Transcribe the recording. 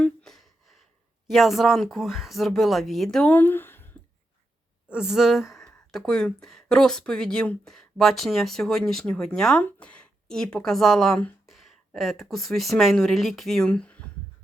Я зранку зробила відео з такою розповіддю бачення сьогоднішнього дня і показала таку свою сімейну реліквію.